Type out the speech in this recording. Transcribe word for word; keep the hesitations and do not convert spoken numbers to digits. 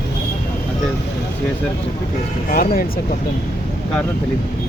అదే సిఎస్ఆర్ చెప్పి కేసు. కారణం ఏంటి సార్ కొట్టడానికి? కారణం తెలియదు.